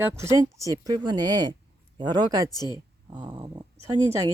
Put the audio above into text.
9cm 풀분에 여러 가지 선인장이.